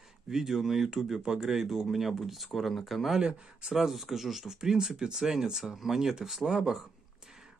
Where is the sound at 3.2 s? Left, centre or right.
Right.